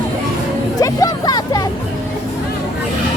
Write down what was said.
Çekiyorum zaten.